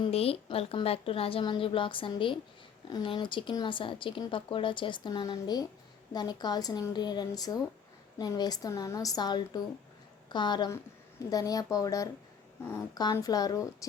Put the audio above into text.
అండి, welcome back to Rajamanju blogs అండి. నేను చికెన్ పకోడా చేస్తున్నానండి. దానికి కావాల్సిన ఇంగ్రీడియంట్స్ నేను వేస్తున్నాను. సాల్టు, కారం, ధనియా పౌడర్, కార్న్ఫ్లవరు.